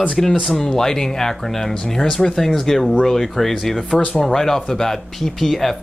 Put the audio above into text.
Let's get into some lighting acronyms, and here's where things get really crazy. The first one right off the bat, PPFD.